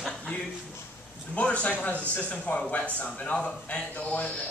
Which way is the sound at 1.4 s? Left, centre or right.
Left.